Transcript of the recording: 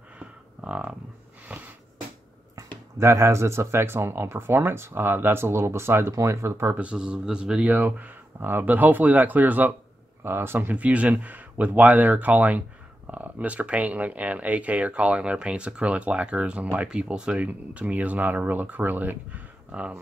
That has its effects on performance. That's a little beside the point for the purposes of this video, but hopefully that clears up some confusion with why they're calling Mr. Paint and AK are calling their paints acrylic lacquers, and why people say Tamiya is not a real acrylic.